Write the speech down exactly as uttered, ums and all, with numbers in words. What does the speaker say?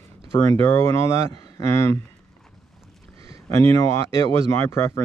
for enduro and all that. And, and you know, I, it was my preference.